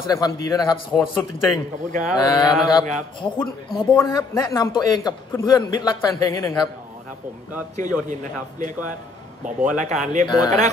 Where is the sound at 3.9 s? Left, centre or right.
Centre.